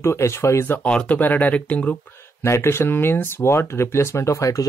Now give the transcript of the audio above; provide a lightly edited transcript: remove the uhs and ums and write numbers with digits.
To H5 is the orthopara directing group. Nitration means what? Replacement of hydrogen.